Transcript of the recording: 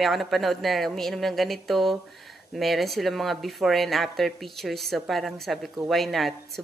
Ako napanood na umiinom ng ganito. Meron silang mga before and after pictures. So parang sabi ko, why not?